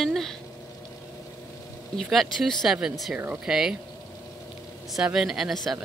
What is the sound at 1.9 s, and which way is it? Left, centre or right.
Speech, centre.